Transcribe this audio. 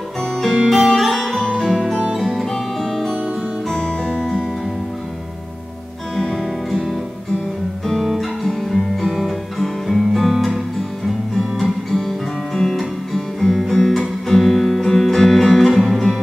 (no speech)